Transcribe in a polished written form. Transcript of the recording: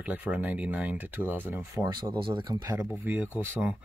Like for a 99 to 2004. So those are the compatible vehicles. So.